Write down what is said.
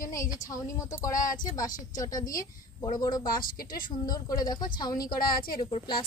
জন্য এই যে ছাউনি মতো করা আছে বাঁশের চটা দিয়ে, বড় বড় বাঁশ কেটে সুন্দর করে দেখো ছাউনি করা আছে, এর উপর।